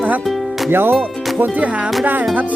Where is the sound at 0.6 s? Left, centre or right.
Right.